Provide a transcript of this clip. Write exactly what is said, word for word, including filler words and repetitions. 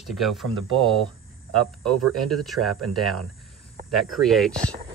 To go from the bowl up over into the trap and down. That creates